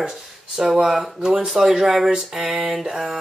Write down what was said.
So go install your drivers and.